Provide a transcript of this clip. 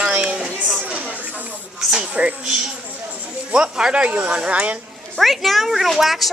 Ryan's SeaPerch. What part are you on, Ryan? Right now we're gonna wax